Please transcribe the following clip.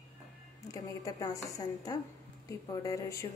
ఇంకా మిగతా ప్రాసెస్ అంతా tea powder, sugar.